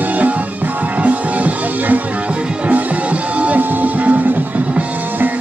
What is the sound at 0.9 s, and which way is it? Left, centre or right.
Music, right.